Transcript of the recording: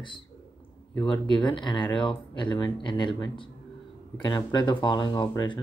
You are given an array of n elements. You can apply the following operation.